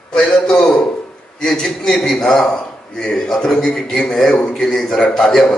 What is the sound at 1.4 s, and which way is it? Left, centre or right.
A man's voice, centre.